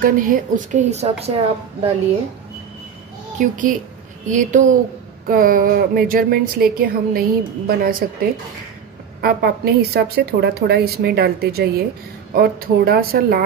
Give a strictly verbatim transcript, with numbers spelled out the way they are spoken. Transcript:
Chicken है उसके हिसाब से आप डालिए, क्योंकि ये तो मेजरमेंट्स लेके हम नहीं बना सकते। आप अपने हिसाब से थोड़ा थोड़ा इसमें डालते जाइए। और थोड़ा सा लाल।